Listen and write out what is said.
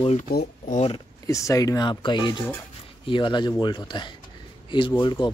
Bolt को और इस साइड में आपका ये वाला जो बोल्ट होता है, इस बोल्ट को।